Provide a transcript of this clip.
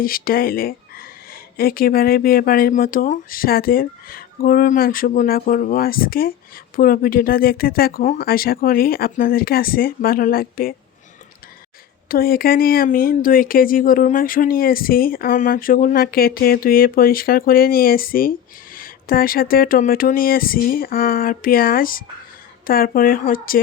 স্টাইলে একেবারে বিয়ে বাড়ির মতো স্বাদের গরুর মাংস বোনা করব আজকে। পুরো ভিডিওটা দেখতে থাকো, আশা করি আপনাদের কাছে ভালো লাগবে। তো এখানে আমি 2 কেজি গরুর মাংস নিয়েছি। আর মাংসগুলো কেটে ধুয়ে পরিষ্কার করে নিয়েছি। তার সাথে টমেটো নিয়েছি আর পেঁয়াজ, তারপরে হচ্ছে।